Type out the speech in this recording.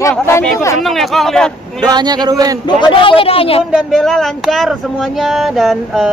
Tapi ikut seneng ya kok lihat. Doanya ke Ruben. Pokoknya buat Igun dan Bella lancar semuanya dan.